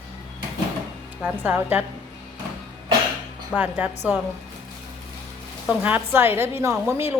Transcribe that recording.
หลานสาวจัด บ้านจัดซอง ต้องหัดใส่ได้อพี่น้องบ่มี